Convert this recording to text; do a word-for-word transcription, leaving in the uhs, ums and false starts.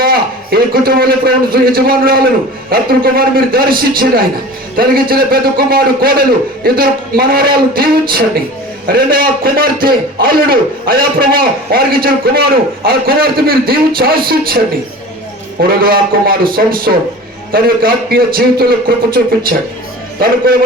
ఈ కుటుంబంలో ప్రభు యజమానురాలను రత్న కుమార్ మీరు దర్శించండి. ఆయన తనకిచ్చిన పెద్ద కుమారుడు, కోడలు, ఇద్దరు మనవరాలు దీవించండి. రెండవ కుమార్తె, అల్లుడు, అయా ప్రభా, వారికి ఇచ్చిన కుమారుడు, ఆ కుమార్తె మీరు దీవించి ఆశీర్వదించండి. మూడవ కుమారుడు సంసోన్ తన యొక్క ఆత్మీయ జీవితంలో కృప చూపించండి. తనకు.